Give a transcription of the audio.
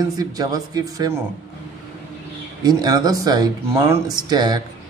JavaScript framework. In another side, MERN stack.